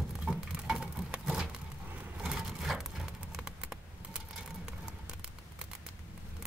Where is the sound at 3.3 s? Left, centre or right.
Centre.